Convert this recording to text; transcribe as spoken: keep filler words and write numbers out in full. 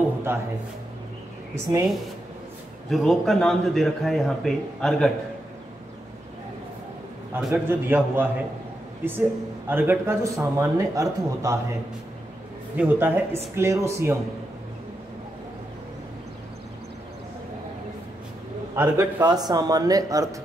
होता है। इसमें जो रोग का नाम जो दे रखा है यहाँ पे अरगट, अरगट जो दिया हुआ है, इस अरगट का जो सामान्य अर्थ होता है ये होता है स्क्लेरोसियम। अरगट का सामान्य अर्थ।